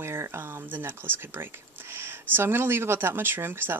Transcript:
Where the necklace could break. So I'm going to leave about that much room because that